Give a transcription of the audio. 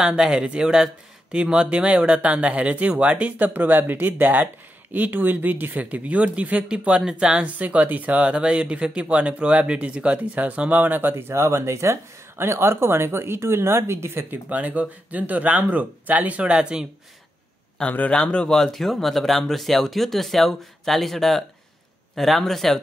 तान्दाखेरि चाहिँ एउटा ती मध्येमा एउटा तान्दाखेरि चाहिँ what is the probability that it will be defective? Yo defective पर्ने चान्स चाहिँ कति छ अथवा यो डिफेक्टिभ पर्ने प्रोभाबिलिटी चाहिँ कति छ, सम्भावना कति छ भन्दैछ। अनि अर्को भनेको it will not be defective भनेको जुन त्यो राम्रो 40वटा चाहिँ हाम्रो राम्रो बल थियो, मतलब राम्रो स्याउ थियो, त्यो स्याउ 40वटा राम्रो स्याउ।